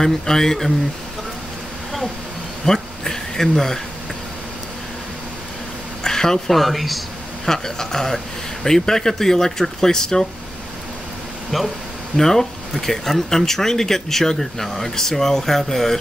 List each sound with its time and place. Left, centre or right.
0.0 s speech: centre
2.6 s speech: centre
6.0 s a sound: centre
6.5 s speech: centre
7.4 s speech: centre
11.5 s speech: centre
12.2 s speech: centre